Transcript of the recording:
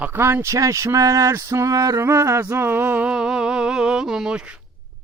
Akan çeşmeler su vermez olmuş.